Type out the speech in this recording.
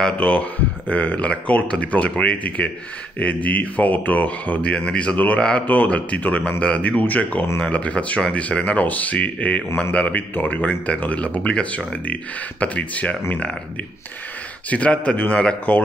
La raccolta di prose poetiche e di foto di Annalisa Dolorato dal titolo Mandala di Luce, con la prefazione di Serena Rossi e un mandala pittorico all'interno della pubblicazione di Patrizia Minardi. Si tratta di una raccolta